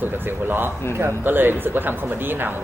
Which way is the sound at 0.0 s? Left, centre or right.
Right.